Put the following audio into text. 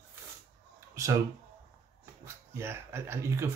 So, yeah, you go.